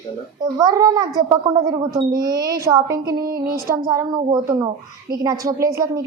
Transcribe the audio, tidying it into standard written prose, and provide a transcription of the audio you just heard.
ఎవర్రా నాకు చెప్పకుండా తిరుగుతుంది? షాపింగ్కి నీ ఇష్టం సారం నువ్వు పోతున్నావు, నీకు నచ్చిన ప్లేస్లకు నీకు.